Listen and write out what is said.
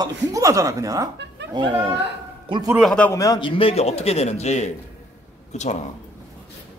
궁금하잖아, 그냥. 골프를 하다 보면 인맥이 어떻게 되는지. 그렇잖아.